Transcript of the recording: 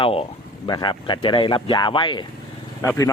นะครับ ก็จะได้รับยาไว้ แล้วพี่น้อง